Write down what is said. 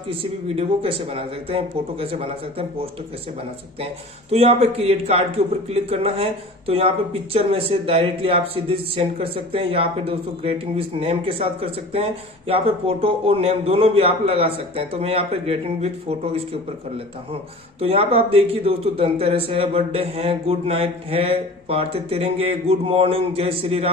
किसी भी वीडियो को कैसे बना सकते हैं, फोटो कैसे बना सकते हैं, पोस्टर कैसे बना सकते हैं। तो यहाँ पे क्रिएट कार्ड के ऊपर क्लिक करना है। तो यहाँ पे पिक्चर में से डायरेक्टली आप सीधे सेंड कर सकते हैं, यहाँ पे दोस्तों greeting with name के साथ कर सकते हैं, यहाँ पे फोटो और नेम दोनों भी आप लगा सकते हैं। तो मैं यहाँ पे greeting with photo इसके ऊपर कर लेता हूँ। तो यहाँ पे आप देखिए दोस्तों धनतेरस है, बर्थडे है, गुड नाइट है, भारतीय तिरंगे, गुड मॉर्निंग, जय श्री राम।